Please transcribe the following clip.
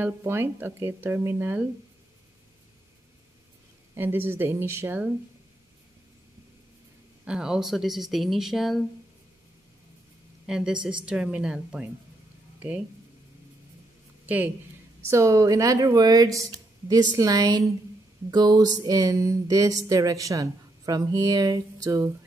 Point, okay, terminal, and this is the initial. Also this is the initial, and this is terminal point. Okay, so in other words, this line goes in this direction from here to